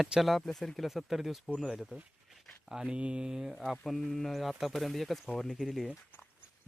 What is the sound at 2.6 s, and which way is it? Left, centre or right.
Speech, centre.